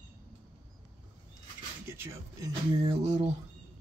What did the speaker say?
Try to get you up in here a little.